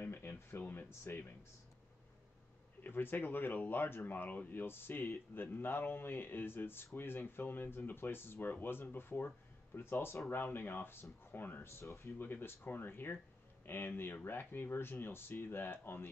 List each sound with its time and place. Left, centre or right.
0.0 s speech: left
2.8 s speech: left
12.2 s speech: left